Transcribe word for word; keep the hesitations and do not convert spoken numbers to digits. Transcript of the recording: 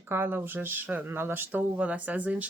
Чекала, вже ж налаштовувалася з іншим.